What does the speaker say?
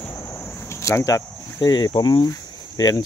หลังจากที่ผมเปลี่ยน